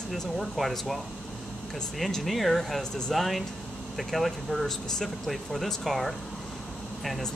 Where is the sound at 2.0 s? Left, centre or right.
Centre.